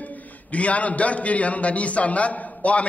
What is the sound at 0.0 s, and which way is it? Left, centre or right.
A man's voice, left.